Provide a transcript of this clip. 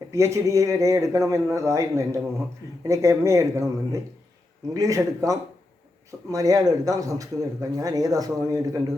PhD വരെ എടുക്കണമെന്നതായിരുന്നു എന്റെ മോഹം. എനിക്ക് MA എടുക്കണമെന്നുണ്ട്. ഇംഗ്ലീഷ് എടുക്കാം, മലയാളം എടുക്കാം, സംസ്കൃതം എടുക്കാം. ഞാൻ ഏതാ സ്വാമി എടുക്കേണ്ടത്?